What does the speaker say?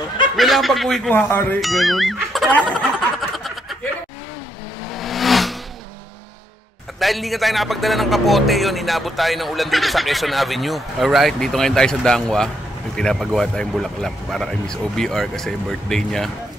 Kailangan pag-uwi ko hari, ganun. At dahil hindi nga tayo nakapagdala ng kapote, yun, inabot tayo ng ulan dito sa Quezon Avenue. Alright, dito ngayon tayo sa Dangwa. May pinapagawa tayong bulaklak para kay Miss OBR kasi birthday niya.